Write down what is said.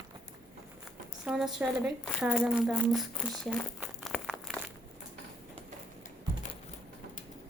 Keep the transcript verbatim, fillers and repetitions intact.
Sonra şöyle bir kardan adamımız kuşu.